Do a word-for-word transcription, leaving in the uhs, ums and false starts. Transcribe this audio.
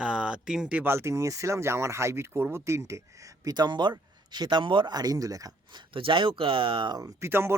তিনটে বালতি নিয়ে এসেছিলাম যে আমার হাইব্রিড করব তিনটে, পীতাম্বর, শ্বেতাম্বর আর ইন্দুলেখা। তো যাই হোক, পীতাম্বর।